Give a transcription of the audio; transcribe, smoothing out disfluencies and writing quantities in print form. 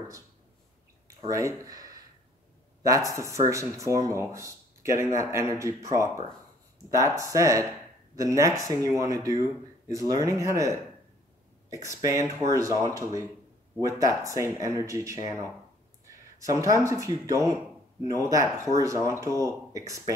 Right? That's the first and foremost, getting that energy proper. That said, the next thing you want to do is learning how to expand horizontally with that same energy channel. Sometimes if you don't know that horizontal expansion,